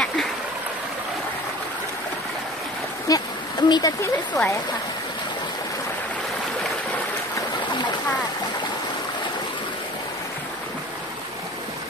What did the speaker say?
เนี่ยมีแต่ที่สวยๆค่ะ ธรรมชาติ